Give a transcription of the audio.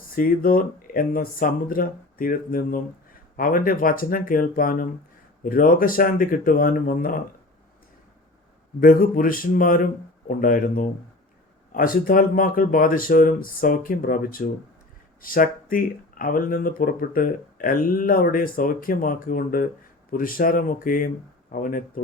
സീദോൻ എന്ന സമുദ്ര തീരത്ത് നിന്നും അവന്റെ വചനം കേൾപ്പാനും രോഗശാന്തി കിട്ടുവാനും വന്ന ബഹുപുരുഷന്മാരും ഉണ്ടായിരുന്നു. അശുദ്ധാത്മാക്കൾ ബാധിച്ചവരും സൗഖ്യം പ്രാപിച്ചു. ശക്തി അവനിൽ നിന്ന് പുറപ്പെട്ട് എല്ലാവരുടെയും സൗഖ്യമാക്കിക്കൊണ്ട് പുരുഷാരമൊക്കെയും അവനെ.